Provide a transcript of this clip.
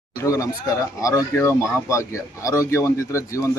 ಎಲ್ರಿಗೂ ನಮಸ್ಕಾರ. ಆರೋಗ್ಯವೇ ಮಹಾಭಾಗ್ಯ. ಆರೋಗ್ಯ ಒಂದಿದ್ರೆ ಜೀವನದಲ್ಲಿ.